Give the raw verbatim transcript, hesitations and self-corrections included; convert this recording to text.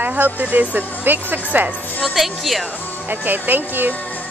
I hope that it's a big success. Well, thank you. Okay, thank you.